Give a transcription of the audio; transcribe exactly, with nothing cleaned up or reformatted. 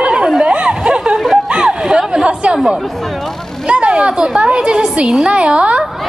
근데 여러분 다시 한번 따라도 따라해 주실 수 있나요?